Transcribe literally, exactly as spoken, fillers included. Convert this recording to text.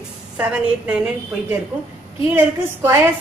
seven eight nine nine போயிட்டே இருக்கும். கீழே இருக்கு ஸ்கொயர்.